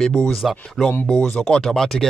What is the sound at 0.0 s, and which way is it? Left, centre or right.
Speech, centre.